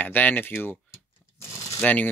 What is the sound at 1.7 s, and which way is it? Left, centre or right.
Speech, left.